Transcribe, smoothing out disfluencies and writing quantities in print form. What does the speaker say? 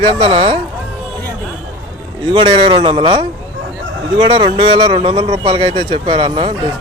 ఇది ఎంతనా? ఇది కూడా 2200. ఇది కూడా 2200 రూపాయలకి అయితే చెప్పారు అన్న.